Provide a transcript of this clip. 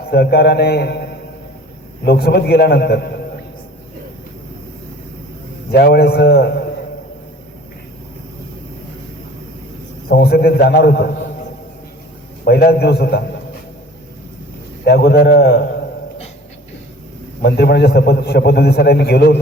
सहकाराने लोकसभेत गेल्यानंतर ज्यावेळेस संसदेत जाणार होतो, पहिलाच दिवस होता, त्या अगोदर मंत्रिमंडळाच्या शपथविधीसाठी मी गेलो होतो.